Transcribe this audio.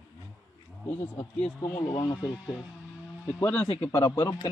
Entonces aquí es como lo van a hacer ustedes. Recuérdense que para poder obtener